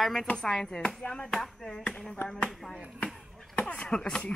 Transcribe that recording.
Environmental scientist. Yeah, I'm a doctor in environmental science. She.